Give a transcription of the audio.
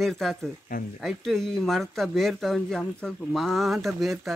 ನೀರ್ತಾತು. ಐಟು ಈ ಮರತ ಬೇರ್ತ ಒಂಜಿ ಅಂಶ ಮಾಂತ ಬೇರ್ತ.